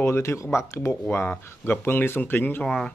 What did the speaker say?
Giới thiệu các bạn cái bộ gập gương ly sông kính cho.